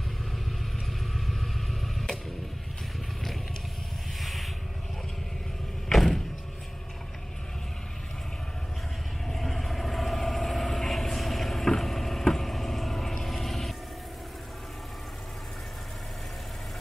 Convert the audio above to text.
(no speech)